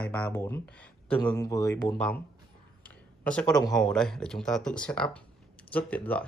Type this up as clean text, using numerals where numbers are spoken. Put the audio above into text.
3, 4 tương ứng với 4 bóng. Nó sẽ có đồng hồ ở đây để chúng ta tự set up, rất tiện lợi.